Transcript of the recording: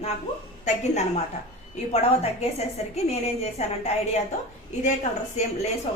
నాకు తగ్గిందనమాట. ఈ పొడవు తగ్గేసేసరికి నేనేం చేశానంటే ఐడియాతో ఇదే కలర్ సేమ్ లేస్.